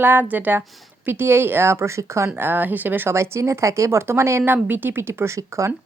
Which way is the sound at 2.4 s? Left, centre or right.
Right.